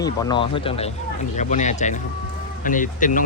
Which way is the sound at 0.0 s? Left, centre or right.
Centre.